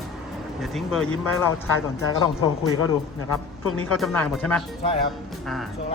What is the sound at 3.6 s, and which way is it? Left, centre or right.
Speech, left.